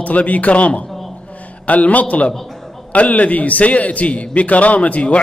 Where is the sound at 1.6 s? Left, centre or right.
Left.